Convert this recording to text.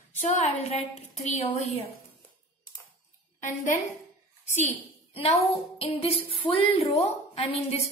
So I will write 3 over here. And then see, now in this full row, I mean this